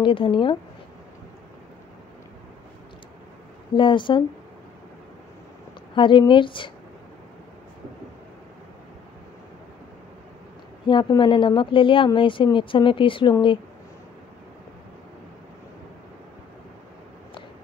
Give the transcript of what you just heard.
धनिया, लहसुन, हरी मिर्च। यहाँ पे मैंने नमक ले लिया। मैं इसे मिक्सर में पीस लूँगी।